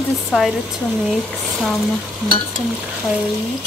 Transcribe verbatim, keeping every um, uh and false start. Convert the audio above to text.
Decided to make some mutton curry.